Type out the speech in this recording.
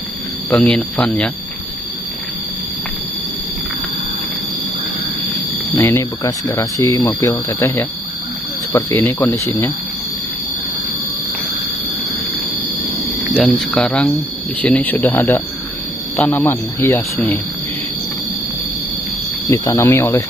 penginapan ya. Nah, ini bekas garasi mobil teteh ya. Seperti ini kondisinya. Dan sekarang di sini sudah ada tanaman hias nih, ditanami oleh